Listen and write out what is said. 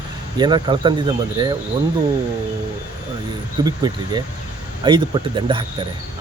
ಏನಾರು ಕಳ್ತನದಿಂದ ಬಂದರೆ ಒಂದು ಕ್ಯೂಬಿಕ್ ಮೀಟ್ರಿಗೆ 5 ಪಟ್ಟು ದಂಡ ಹಾಕ್ತಾರೆ.